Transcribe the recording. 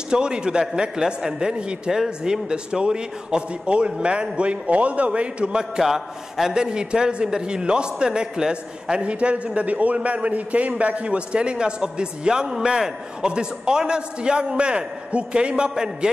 Story to that necklace, and then he tells him the story of the old man going all the way to Makkah, and then he tells him that he lost the necklace, and he tells him that the old man, when he came back, he was telling us of this young man, of this honest young man who came up and gave